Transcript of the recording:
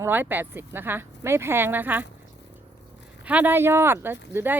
280 นะคะ ไม่แพงนะคะ ถ้าได้ยอดหรือได้